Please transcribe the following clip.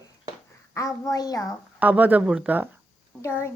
Aba yok. Aba da burada.